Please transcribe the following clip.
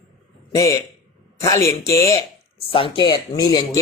นี่ ถ้าเหรียญเก๊สังเกตมีเหรียญเก